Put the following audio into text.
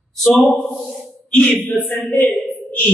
So if the sentence.